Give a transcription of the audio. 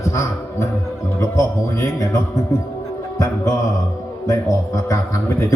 ชาตินะหลวงพ่อโหเฮงเนี่ยเนาะ ท่านก็ได้ออกอากาศทางวิทยุ